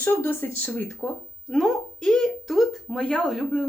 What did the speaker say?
Пішов досить швидко. Ну і тут моя улюблена.